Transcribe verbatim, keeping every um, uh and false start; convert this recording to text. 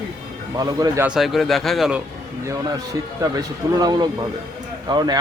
ভালো করে যাচাই করে দেখা গেল যে ওনার শীতটা বেশি তুলনামূলকভাবে, কারণ।